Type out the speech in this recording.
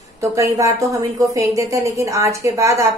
तो कई बार तो हम इनको फेंक देते हैं, लेकिन आज के बाद आप